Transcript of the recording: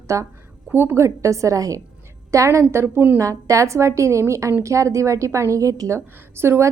खूप घट्टसर आहे. त्यानंतर पुन्हा त्याच वाटीने मी आणखी अर्धी वाटी पाणी घेतलं. सुरुवात.